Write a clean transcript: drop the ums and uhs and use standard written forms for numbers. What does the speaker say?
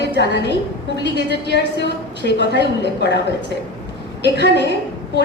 জানা নেই, হুগলি গেজেটিয়ার্সেও সেই কথাই উল্লেখ করা হয়েছে। এখানে।